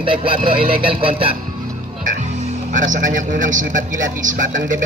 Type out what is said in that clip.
4, illegal contact. Para sa kanyang unang sipat kilatis, Batang.